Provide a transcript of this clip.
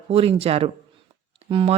పూరించారు.